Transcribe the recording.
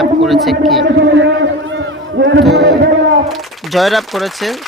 করেছে কে? তো জয়লাভ করেছে।